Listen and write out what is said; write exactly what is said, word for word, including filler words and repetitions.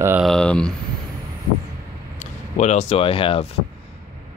Um, what else do I have?